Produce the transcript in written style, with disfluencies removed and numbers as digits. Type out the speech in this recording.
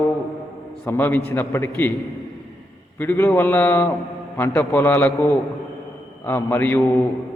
సంభవించినప్పటికీ పిడుగుల వల్ల పంట పొలాలకు మరియు.